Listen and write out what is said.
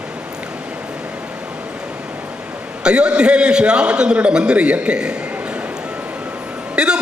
ಅಯೋಧ್ಯೆಯಲ್ಲಿ ಶ್ರೀರಾಮಚಂದ್ರನ ಮಂದಿರ ಯಾಕೆ? ಇದು?